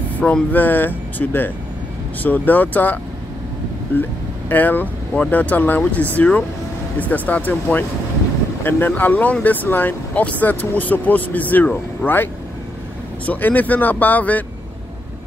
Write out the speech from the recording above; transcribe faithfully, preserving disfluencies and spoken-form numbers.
From there to there. So delta L or delta line, which is zero, is the starting point. And then along this line, offset was supposed to be zero, right? So anything above it.